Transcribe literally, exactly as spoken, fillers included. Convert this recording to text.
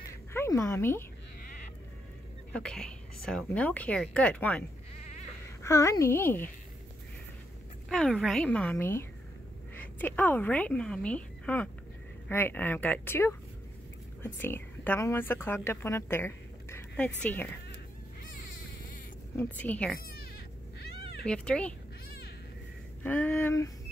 Hi, Mommy. Okay, so milk here. Good, one. Honey. All right, Mommy. Say, all right, Mommy. Huh. All right, I've got two. Let's see. That one was the clogged up one up there. Let's see here. Let's see here. Do we have three? Um,